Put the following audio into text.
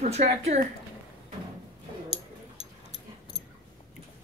Protractor.